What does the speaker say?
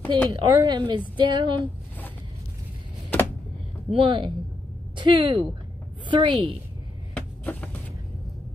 Thing RM is down. 1, 2, 3.